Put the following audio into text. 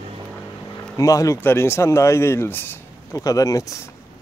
Mahluklar insan daha iyi değildir. Bu kadar net.